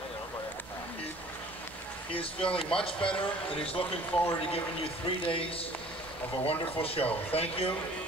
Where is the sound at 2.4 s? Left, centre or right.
Centre.